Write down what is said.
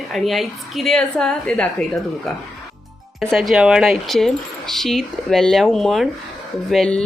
आनी आयज कितें आसा तें दाखयता तुमकां. आसा जेवण आयचें शीत, वेल्ल्या हुमण.